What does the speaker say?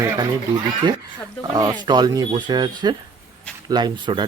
এখানে দুদিকে স্টল নিয়ে বসে আছে লাইম সোডা।